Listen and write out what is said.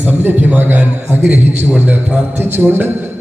സംലഭ്യമാകാൻ ആഗ്രഹിച്ചുകൊണ്ട് പ്രാർത്ഥിച്ചുകൊണ്ട്.